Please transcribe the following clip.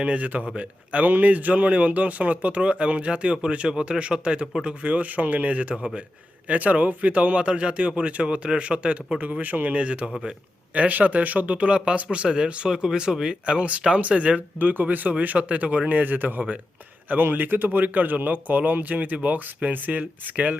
নিয়ে যেতে হবে এবং নিজ জন্ম নিবন্ধন সনদপত্র এবং জাতীয় পরিচয়পত্রের সত্যায়িত ফটোকপিও সঙ্গে নিয়ে যেতে হবে। এছাড়াও পিতা ও মাতার জাতীয় পরিচয়পত্রের সত্যায়িত ফটোকপির সঙ্গে নিয়ে যেতে হবে। এর সাথে সদ্য তোলা পাসপোর্ট সাইজের 6 কপি ছবি এবং স্টাম্প সাইজের 2 কপি ছবি সত্যায়িত করে নিয়ে যেতে হবে এবং লিখিত পরীক্ষার জন্য কলম, জ্যামিতি box, pencil, scale.